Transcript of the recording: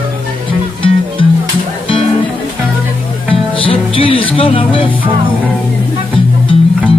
The tree is gone away for good.